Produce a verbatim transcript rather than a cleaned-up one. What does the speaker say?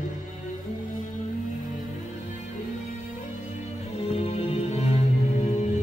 (no speech)